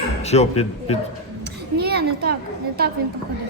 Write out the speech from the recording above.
Що, під Ні, не так, не так він проходив.